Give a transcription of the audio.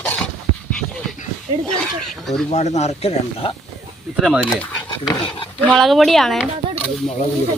ഒരുപാട് നിറച്ചിടണ്ട. ഇത്രയും മതിയല്ലേ? മുളക് പൊടിയാണ്. അത് മുളക് പൊടി.